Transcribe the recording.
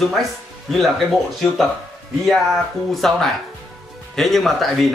Zoom X như là cái bộ sưu tập Viakoo sau này. Thế nhưng mà tại vì